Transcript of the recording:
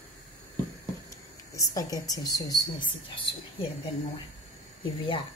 Spaghetti nso na esi gya so no, yɛbɛnoa. Yɛwie a.